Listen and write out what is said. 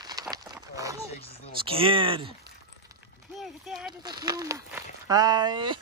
Oh, he shakes his little Skid. Here, say hi to the camera. Hi.